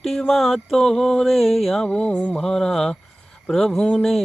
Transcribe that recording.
વાતો રે, આવો મારા પ્રભુને.